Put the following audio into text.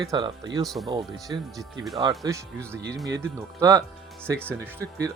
Tarafta yıl sonu olduğu için ciddi bir artış, %27.83'lük bir